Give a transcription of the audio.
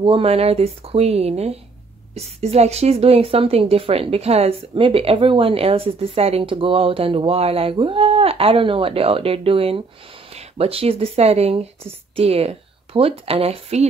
Woman or this queen, it's like she's doing something different, because maybe everyone else is deciding to go out and war, like, I don't know what they're out there doing, but she's deciding to stay put. And I feel